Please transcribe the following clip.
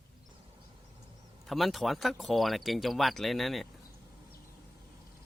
ถ้ามันถอนสักคอนะเก่งจังหวัดเลยนะเนี่ย